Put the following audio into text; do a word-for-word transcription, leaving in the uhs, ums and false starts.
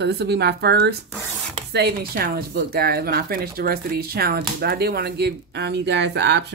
So this will be my first savings challenge book, guys, when I finish the rest of these challenges. But I did want to give um, you guys the option.